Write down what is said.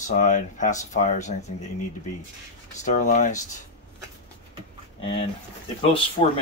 Side, pacifiers, anything that you need to be sterilized. And it boasts 4